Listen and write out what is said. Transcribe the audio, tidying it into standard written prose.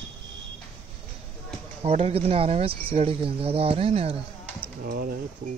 Order कितने आ रहे हैं वैसे इस घड़ी के? ज़्यादा आ रहे हैं नहीं आ रहे? आ रहे हैं खूब।